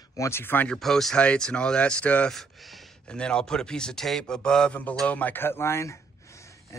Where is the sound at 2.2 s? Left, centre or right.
Centre.